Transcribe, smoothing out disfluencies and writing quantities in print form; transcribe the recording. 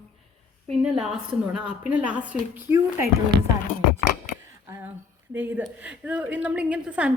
പിന്നെ ലാസ്റ്റ് എന്ന് പറഞ്ഞാൽ, പിന്നെ ലാസ്റ്റ് ഒരു ക്യൂട്ടായിട്ടുള്ളൊരു സാധനം മേടിച്ചു. ദേ ഇത് നമ്മളിങ്ങനത്തെ സാധനം.